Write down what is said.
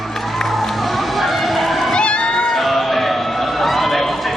자, 네 번째.